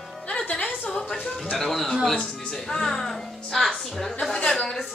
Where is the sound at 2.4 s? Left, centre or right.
Centre.